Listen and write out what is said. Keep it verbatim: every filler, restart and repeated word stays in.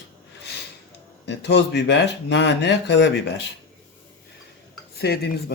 Toz biber, nane, karabiber. Sevdiğiniz